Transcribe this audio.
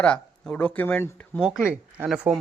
Document મોકલી અને form.